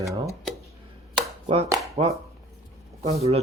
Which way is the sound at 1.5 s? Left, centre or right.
Right.